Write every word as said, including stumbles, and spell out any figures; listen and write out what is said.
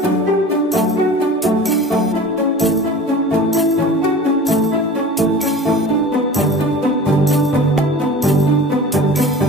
(no speech)